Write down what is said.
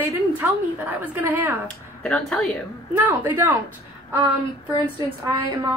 They didn't tell me that I was gonna have. They don't tell you. No, they don't. For instance, I am